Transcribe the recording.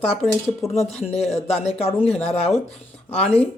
आता आपण याचे पूर्ण दाणे काढून घेणार आहोत आणि.